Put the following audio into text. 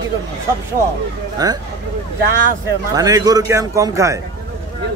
সব। হ্যাঁ, যা আছে। মানে এই গরু কেন কম খায়?